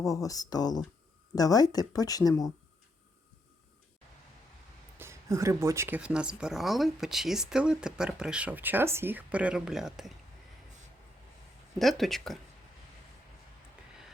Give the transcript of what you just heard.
Столу. Давайте почнемо. Грибочків назбирали, почистили, тепер прийшов час їх переробляти. Да, тучка?